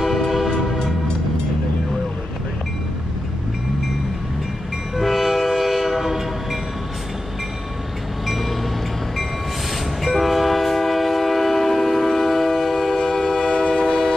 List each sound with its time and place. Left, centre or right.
4.9 s train: centre
8.3 s vehicle: centre
10.0 s train: centre
13.4 s train: left
13.8 s train: centre